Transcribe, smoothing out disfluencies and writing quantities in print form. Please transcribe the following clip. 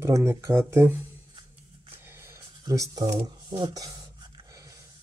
Проникати в кристал. От.